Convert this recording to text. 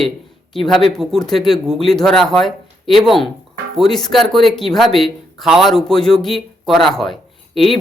কিভাবে পুকুর থেকে গুগলি ধরা হয় এবং পরিষ্কার করে কিভাবে খাওয়ার উপযোগী করা হয়। এই।